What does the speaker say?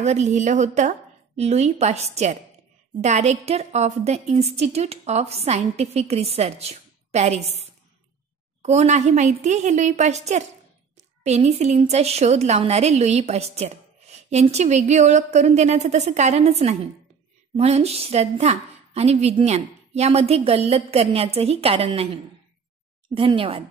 वर लिहिलं होतं Louis Pasteur, Director of the Institute of Scientific Research, Paris. कोण आहे माहिती आहे हे लुई पाश्चर? पेनिसिलिनचा शोध लावणारे लुई पाश्चर यांची वेगळी ओळख करून देण्याचं तसं कारणच नाही. म्हणून श्रद्धा आणि विज्ञान यामध्ये गल्लत करण्याचंही कारण नाही. धन्यवाद.